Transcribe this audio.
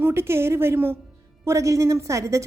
ഇങ്ങോട്ട് കയറി വരുമോ? പുറകിൽ നിന്നും സരിത.